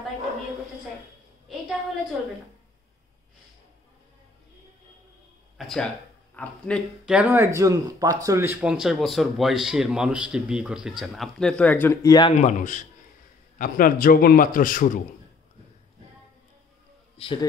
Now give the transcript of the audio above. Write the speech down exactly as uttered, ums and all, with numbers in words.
আবার একটা বিয়ে করতে চায়, এটা হলে চলবে না। আচ্ছা, আপনি কেন একজন পাঁচচল্লিশ পঞ্চাশ বছর বয়সের মানুষকে বিয়ে করতে চান? আপনি তো একজন ইয়াং মানুষ, আপনার যৌবন মাত্র শুরু। সেটা।